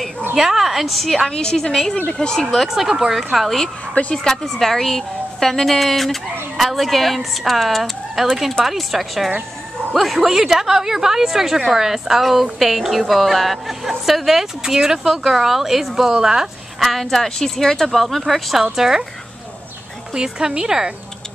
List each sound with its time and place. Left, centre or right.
0.4 s a woman's voice: centre
1.3 s speech: centre
2.5 s a woman's voice: centre
3.3 s a woman's voice: centre
4.1 s a woman's voice: centre
16.8 s a woman's voice: centre
18.6 s a woman's voice: centre
20.2 s a woman's voice: centre